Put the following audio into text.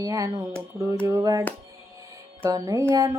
કનૈયાનું મુખડું જોવા, કનૈયાનું.